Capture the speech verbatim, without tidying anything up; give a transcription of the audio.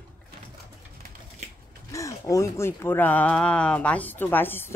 어이구 이뻐라. 맛있어 맛있어.